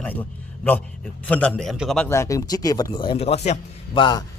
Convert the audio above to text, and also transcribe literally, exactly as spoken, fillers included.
Này thôi. Rồi, phân tần để em cho các bác ra cái chiếc kia vật ngửa em cho các bác xem. Và.